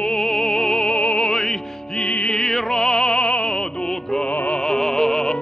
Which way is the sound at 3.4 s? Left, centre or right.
Left.